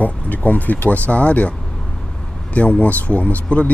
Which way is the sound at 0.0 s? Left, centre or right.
Left.